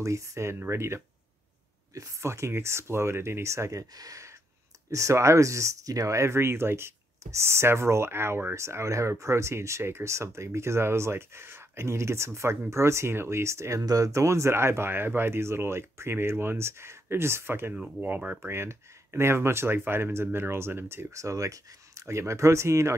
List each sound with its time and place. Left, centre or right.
0.0 s speech: right
3.9 s speech: right
4.9 s speech: right
13.8 s speech: right
18.4 s speech: right